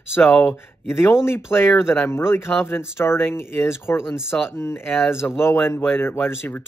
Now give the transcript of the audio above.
So the only player that I'm really confident starting is Courtland Sutton as a low-end wide receiver.